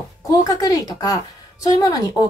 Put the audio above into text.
甲殻類とか、そういうものに多